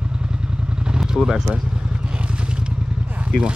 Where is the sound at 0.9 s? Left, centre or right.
Centre.